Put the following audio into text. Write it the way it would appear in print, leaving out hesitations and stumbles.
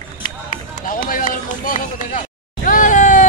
La goma iba del mondoso que te cagas.